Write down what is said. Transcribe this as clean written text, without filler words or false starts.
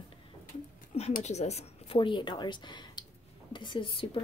How much is this? $48. This is super